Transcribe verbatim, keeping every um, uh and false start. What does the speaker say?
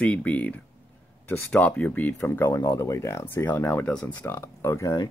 Seed bead to stop your bead from going all the way down. See how now it doesn't stop, okay?